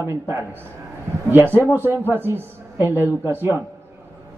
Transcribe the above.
Fundamentales. Y hacemos énfasis en la educación.